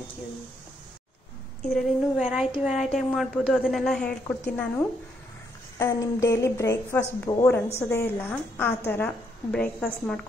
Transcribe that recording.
ಇದರಲ್ಲಿ ಇನ್ನೂ ವೆರೈಟಿ ವೆರೈಟಿಯಾಗಿ ಮಾಡ್ಬೋದು, ಅದನ್ನೆಲ್ಲ ಹೇಳ್ಕೊಡ್ತೀನಿ ನಾನು. ನಿಮ್ಮ daily breakfast bore ಅನಿಸೋದೇ ಇಲ್ಲ, ಆ ಥರ ಬ್ರೇಕ್ಫಾಸ್ಟ್ ಮಾಡ್ಕೊಂಡು.